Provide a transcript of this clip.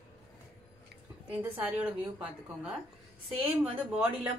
இந்த சாரியோட வியூ பார்த்துக்கோங்க. சேம் வந்து பாடியில்.